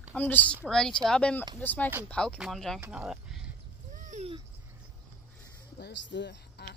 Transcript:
I'm just ready to. I've been just making Pokemon junk and all that. There's the.